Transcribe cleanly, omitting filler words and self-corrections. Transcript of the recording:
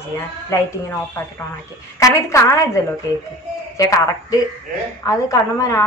ചെയ്യാൻ ലൈറ്റ് ഇങ്ങനെ ഓഫാക്കിയിട്ട് ഓണാക്കി, കാരണം ഇത് കാണരുതല്ലോ കേക്ക്. പക്ഷെ കറക്റ്റ് അത് കണ്ണമ്മ.